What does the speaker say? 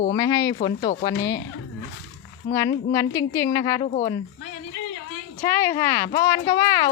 ไม่ให้ฝนตกวันนี้ เหมือนจริง ๆ นะคะ ทุกคน ไม่อันนี้จริง ใช่ค่ะป้าออนก็ว่า